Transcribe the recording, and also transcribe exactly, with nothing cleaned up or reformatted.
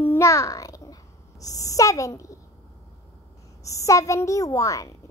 Nine, seventy, seventy-one.